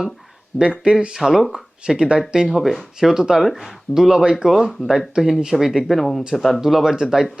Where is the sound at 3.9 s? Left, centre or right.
Centre.